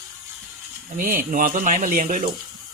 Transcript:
อันนี้หนูเอาต้นไม้มาเลี้ยงด้วยลูก